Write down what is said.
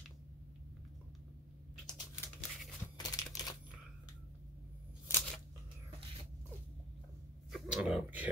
Okay.